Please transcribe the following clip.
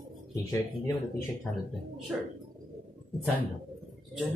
T-shirt. Hindi naman ito t-shirt channel to. Shirt. Saan?